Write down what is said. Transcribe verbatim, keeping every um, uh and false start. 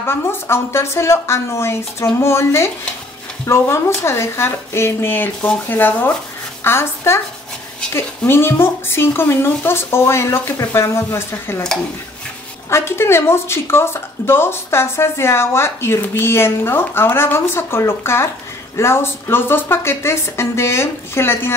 Vamos a untárselo a nuestro molde. Lo vamos a dejar en el congelador hasta que mínimo cinco minutos o en lo que preparamos nuestra gelatina. Aquí tenemos, chicos, dos tazas de agua hirviendo. Ahora vamos a colocar los, los dos paquetes de gelatina.